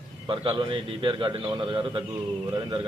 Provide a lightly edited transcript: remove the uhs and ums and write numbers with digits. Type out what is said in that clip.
పరకాలోని DPR garden owner గారు దగ్గు రవీందర్.